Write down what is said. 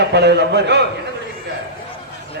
பழைய லவ்வர். என்ன சொல்லிட்டு இருக்க?